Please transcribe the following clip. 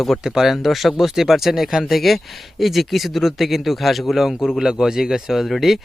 করতে পারেন। দর্শক বুঝতে পারছেন, এখান থেকে এই যে কিছু দূরত্বে কিন্তু ঘাসগুলো অঙ্কুরগুলো গজিয়ে গেছে অলরেডি।